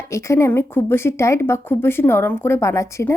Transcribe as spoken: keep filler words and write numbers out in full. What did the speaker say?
এখানে আমি খুব বেশি টাইট বা খুব বেশি নরম করে বানাচ্ছি না।